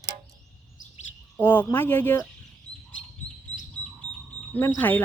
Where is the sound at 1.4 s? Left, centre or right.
Left.